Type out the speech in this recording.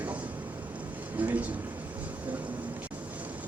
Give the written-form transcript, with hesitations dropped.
மகிழ்ச்சி.